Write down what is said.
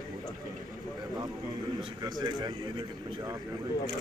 हो चुके हैं। आपकी कर जाएगा ये नहीं कि पंजाब पूरे।